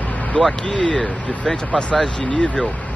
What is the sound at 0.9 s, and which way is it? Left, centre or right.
Speech, centre.